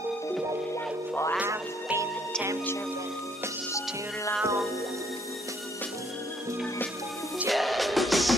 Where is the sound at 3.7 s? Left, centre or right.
Left.